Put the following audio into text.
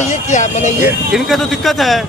ये क्या मैंने ये इनका तो दिक्कत है।